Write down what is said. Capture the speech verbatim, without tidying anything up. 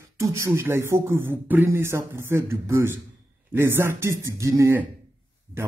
Toutes choses là, il faut que vous preniez ça pour faire du buzz. Les artistes guinéens.